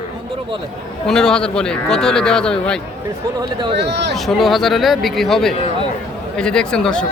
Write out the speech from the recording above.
15,000 বলে। কত হলে দেওয়া যাবে ভাই? 16 হলে দেওয়া যাবে। 16,000 হলে বিক্রি হবে। এই যে দেখছেন দর্শক।